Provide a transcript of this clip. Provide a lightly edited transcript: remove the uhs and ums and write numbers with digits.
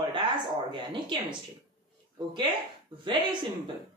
As organic chemistry. Okay, very simple.